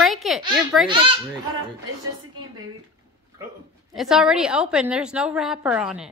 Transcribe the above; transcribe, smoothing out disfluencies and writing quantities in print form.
Break it. You're breaking. Hold up. It's just a game, baby. It's already open. There's no wrapper on it.